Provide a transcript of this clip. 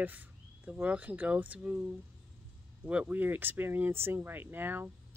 If the world can go through what we are experiencing right now,